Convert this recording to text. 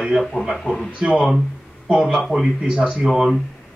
Por la corrupción, por la politización.